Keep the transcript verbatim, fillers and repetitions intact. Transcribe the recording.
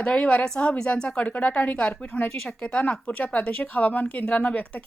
वादळी वाऱ्यासह विजांचा कडकडाट आणि गारपीट होण्याची शक्यता नागपूरच्या प्रादेशिक हवामान केंद्रानं व्यक्त.